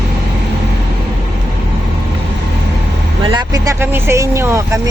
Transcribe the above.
Malapit na kami sa inyo. Kami.